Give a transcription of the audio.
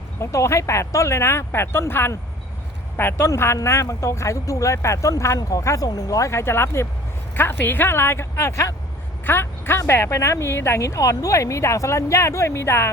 บางโตให้8ต้นเลยนะ8ต้นพัน8ต้นพันนะบางโตขายถูกๆเลย8ต้นพันขอค่าส่ง100ใครจะรับนี่ค่าสีค่าลาย ค่าแบบไปนะ มีด่างหินอ่อนด้วย มีด่างสลัญญาด้วยมีด่าง